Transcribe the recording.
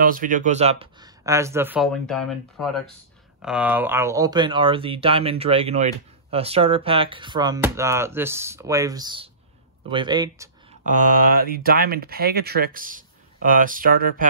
This video goes up as the following diamond products I will open are the Diamond Dragonoid starter pack from this Wave 8, the Diamond Pegatrix starter pack.